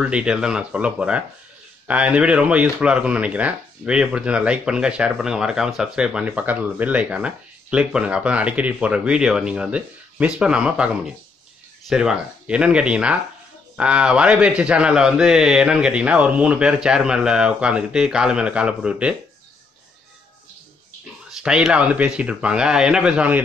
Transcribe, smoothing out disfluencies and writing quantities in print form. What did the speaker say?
Detail தான் நான் சொல்ல போகிறேன். இந்த வீடியோ ரொம்ப யூஸ்ஃபுல்லாக இருக்கும்னு நினைக்கிறேன். வீடியோ பிடிச்சிருந்தா லைக் பண்ணுங்கள், ஷேர் பண்ணுங்கள், மறக்காமல் சப்ஸ்கிரைப் பண்ணி பக்கத்தில் பெல் ஐக்கானை கிளிக் பண்ணுங்கள். அப்போ தான் அடிக்கடி போடுற வீடியோவை நீங்கள் வந்து மிஸ் பண்ணாமல் பார்க்க முடியும். சரி வாங்க, என்னென்னு கேட்டிங்கன்னா, வலைபேச்சு சேனலில் வந்து என்னென்னு கேட்டிங்கன்னா, ஒரு 3 பேர் சேர் மேலே உட்காந்துக்கிட்டு காலை மேலே காலை போட்டுக்கிட்டு ஸ்டைலாக வந்து பேசிக்கிட்டு இருப்பாங்க. என்ன பேசுவாங்கன்னு